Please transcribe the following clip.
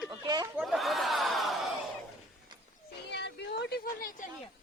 Okay. See here, beautiful nature here.